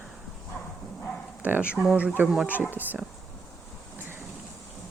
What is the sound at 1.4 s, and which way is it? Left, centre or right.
Speech, right.